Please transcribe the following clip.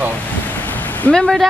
Remember that?